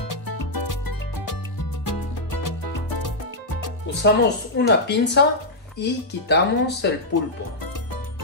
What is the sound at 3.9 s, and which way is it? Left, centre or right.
Music, left.